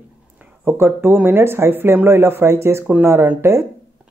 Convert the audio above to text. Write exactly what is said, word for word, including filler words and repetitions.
ఒక two minutes high ఫ్లేమ్లో ఇలా ఫ్రై చేసుకున్నారంటే.